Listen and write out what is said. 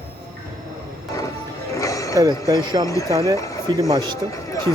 Evet, ben şu an bir tane film açtım.